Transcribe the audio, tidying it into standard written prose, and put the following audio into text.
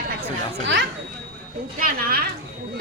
उठा ना.